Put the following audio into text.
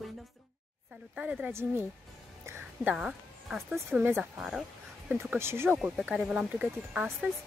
Salutare, dragii mei! Da, astăzi filmez afară, pentru că și jocul pe care vi l-am pregătit astăzi.